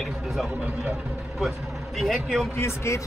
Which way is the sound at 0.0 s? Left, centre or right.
Centre.